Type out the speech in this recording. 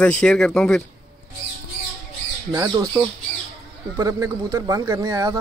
Share करता हूँ। फिर मैं दोस्तों ऊपर अपने कबूतर बंद करने आया था।